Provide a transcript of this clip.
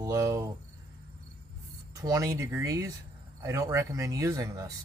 Below 20 degrees, I don't recommend using this.